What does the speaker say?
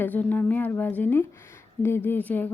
সেজন্য আমি আর বাজিনি, দিয়ে দিয়েছি।